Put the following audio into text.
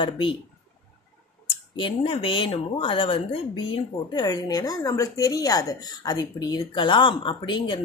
B. என்ன வேணுமோ அதை வந்து பின்னு போட்டு எழுதினேன்னா நம்மளுக்கு தெரியாது, அது இப்படி இருக்கலாம் அப்படிங்கிற.